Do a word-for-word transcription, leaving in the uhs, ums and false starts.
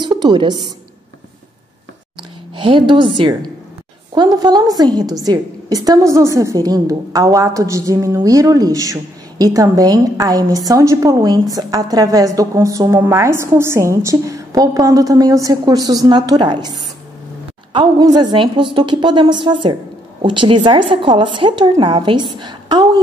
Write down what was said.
Futuras. Reduzir. Quando falamos em reduzir, estamos nos referindo ao ato de diminuir o lixo e também à emissão de poluentes através do consumo mais consciente, poupando também os recursos naturais. Alguns exemplos do que podemos fazer: utilizar sacolas retornáveis ao